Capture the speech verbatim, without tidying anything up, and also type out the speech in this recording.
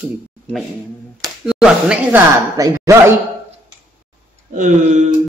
Mẹ gọt nãy giờ lại gậy. Ừ.